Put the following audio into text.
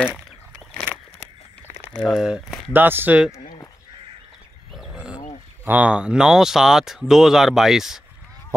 10, हाँ, 9/7/2022।